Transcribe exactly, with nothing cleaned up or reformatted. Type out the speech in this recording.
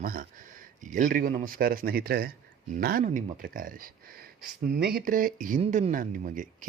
ನಮಃ. ಎಲ್ರಿಗೂ ನಮಸ್ಕಾರ ಸ್ನೇಹಿತರೆ, ನಾನು ನಿಮ್ಮ ಪ್ರಕಾಶ್. ಸ್ನೇಹಿತರೆ, ಇಂದು ನಾನು ನಿಮಗೆ.